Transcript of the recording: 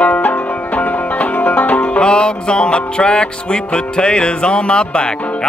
Hogs on my track, sweet potatoes on my back.